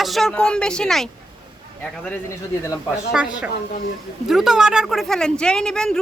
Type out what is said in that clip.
500-র কম বেশি নাই। 1000-এর জিনিসও দিয়ে দিলাম 500। 500। দ্রুত অর্ডার করে ফেলেন, যেই নেবেন।